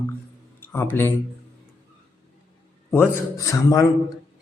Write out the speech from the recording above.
आपले वच सांभाळून.